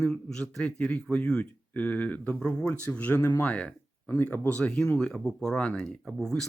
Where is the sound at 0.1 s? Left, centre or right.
Centre; by 3.3 s left.